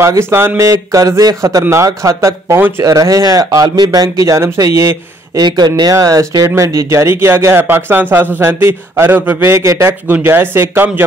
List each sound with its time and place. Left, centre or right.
0.0 s speech: right
2.8 s speech: right
5.4 s speech: right
5.9 s speech: right
10.2 s speech: right